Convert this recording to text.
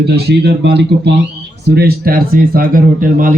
Sridhar ಬಾಲಿಕೊಪ್ಪ, Suresh ಟ್ಯಾರ್ಸಿ, Sagar hotel ಮಾಲೀಕ.